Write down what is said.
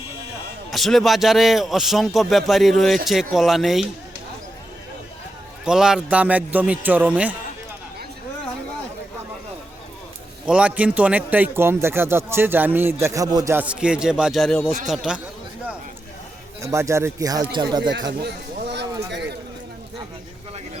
আসলে বাজারে অসংখ্য ব্যাপারী রয়েছে, কলা নেই, কলার দাম একদমই চরমে। কলা কিন্তু অনেকটাই কম দেখা যাচ্ছে। যে আমি দেখাবো যে আজকে যে বাজারে অবস্থাটা, বাজারে কি হালচালটা দেখাবো।